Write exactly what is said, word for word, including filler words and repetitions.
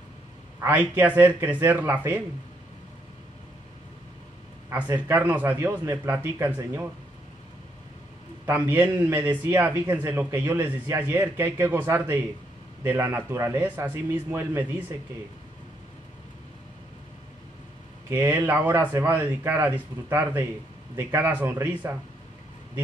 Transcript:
Hay que hacer crecer la fe, acercarnos a Dios, me platica el Señor. También me decía, fíjense lo que yo les decía ayer, que hay que gozar de, de la naturaleza. Asimismo, Él me dice que, que Él ahora se va a dedicar a disfrutar de, de cada sonrisa.